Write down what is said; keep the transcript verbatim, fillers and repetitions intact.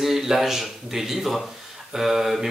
L'âge des livres, euh, mais